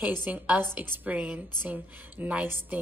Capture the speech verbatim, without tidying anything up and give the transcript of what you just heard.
Us experiencing nice things.